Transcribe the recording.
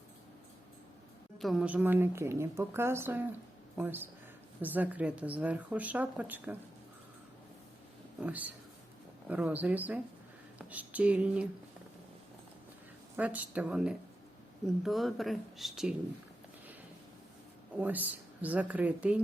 Тому ж манекені показую. Ось закрита зверху шапочка. Ось розрізи щільні. Бачите, вони добре щільні. Ось закритий.